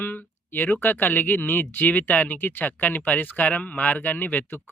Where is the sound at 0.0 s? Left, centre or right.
Left.